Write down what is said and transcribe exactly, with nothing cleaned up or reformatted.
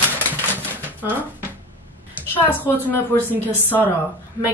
ها؟ شاید از خودتون بپرسین که سارا.